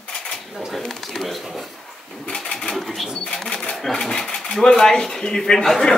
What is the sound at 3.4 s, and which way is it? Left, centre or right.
Cash register, centre.